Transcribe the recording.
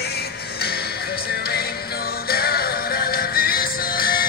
'Cause there ain't no doubt I love this land.